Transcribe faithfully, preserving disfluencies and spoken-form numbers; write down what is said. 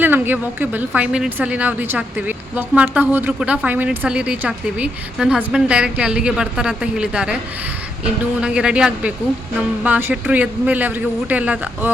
ನಮಗೆ walkable five ಮಿನಿಟ್ಸಲ್ಲಿ ನಾವು reach ಆಗ್ತೀವಿ. ವಾಕ್ ಮಾಡ್ತಾ ಹೋದರೂ ಕೂಡ ಫೈವ್ ಮಿನಿಟ್ಸಲ್ಲಿ ರೀಚ್ ಆಗ್ತೀವಿ. ನನ್ನ ಹಸ್ಬೆಂಡ್ ಡೈರೆಕ್ಟ್ಲಿ ಅಲ್ಲಿಗೆ ಬರ್ತಾರೆ ಅಂತ ಹೇಳಿದ್ದಾರೆ. ಇನ್ನು ನನಗೆ ರೆಡಿ ಆಗಬೇಕು. ನಮ್ಮ ಶೆಟ್ರು ಎದ್ದ ಮೇಲೆ ಅವರಿಗೆ ಊಟ ಎಲ್ಲ.